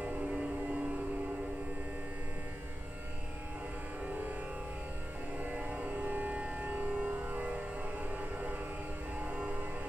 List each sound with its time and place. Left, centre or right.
0.0 s music: right
5.4 s music: right
8.2 s train: right
9.2 s music: right